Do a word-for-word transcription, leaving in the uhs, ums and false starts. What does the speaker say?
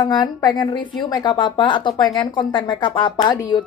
Pengen review makeup apa atau pengen konten makeup apa di YouTube.